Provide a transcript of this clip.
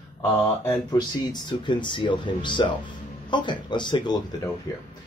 And proceeds to conceal himself. Okay, let's take a look at the note here.